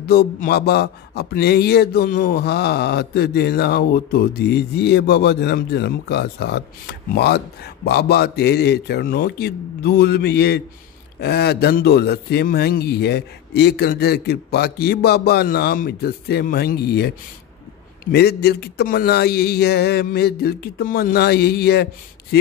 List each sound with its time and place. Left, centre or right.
0.0 s a sound: left
11.1 s a man's voice: left
18.1 s a man's voice: left